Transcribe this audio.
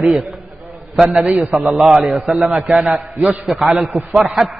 فالنبي صلى الله عليه وسلم كان يشفق على الكفار حتى.